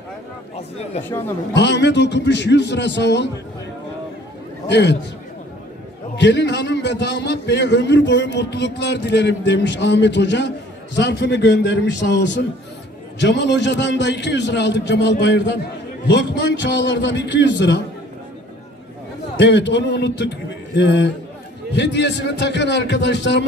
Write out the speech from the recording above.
Ahmet Okumuş 100 lira sağ ol. Evet. Gelin hanım ve damat beye ömür boyu mutluluklar dilerim demiş Ahmet Hoca. Zarfını göndermiş sağ olsun. Cemal Hoca'dan da 200 lira aldık, Cemal Bayır'dan. Lokman Çağlar'dan 200 lira. Evet, onu unuttuk. Hediyesini takan arkadaşlarımız.